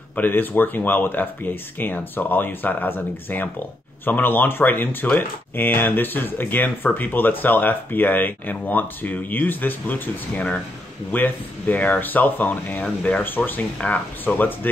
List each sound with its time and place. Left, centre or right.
0.1 s speech: left
14.2 s speech: left